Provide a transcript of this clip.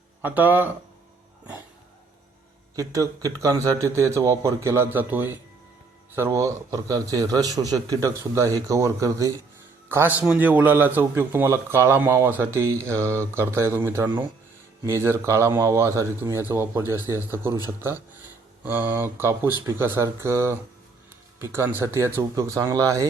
आता कीटकांसाठी तर याचा वापर केलाच जातो आहे. सर्व प्रकारचे रसशोषक कीटकसुद्धा हे कव्हर करते. खास म्हणजे उलालाचा उपयोग तुम्हाला काळा मावासाठी करता येतो मित्रांनो. मेजर काळा मावासाठी तुम्ही याचा वापर जास्तीत जास्त करू शकता. कापूस पिकासारखं पिकांसाठी याचा उपयोग चांगला आहे.